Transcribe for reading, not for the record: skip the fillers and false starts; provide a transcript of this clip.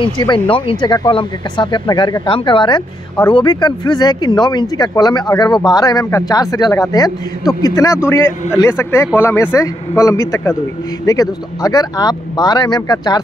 इंची by 9 inch का column के साथ अपना घर का काम करवा रहे हैं और वो भी कंफ्यूज है कि 9 इंची का कॉलम में अगर वो 12 mm का 4 सरिया लगाते हैं तो कितना दूरी ले सकते हैं कॉलम ए से कॉलम बी तक का दूरी। देखिए दोस्तों, अगर आप 12 mm का 4